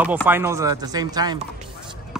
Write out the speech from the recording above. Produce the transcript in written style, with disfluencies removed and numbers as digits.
Double finals at the same time.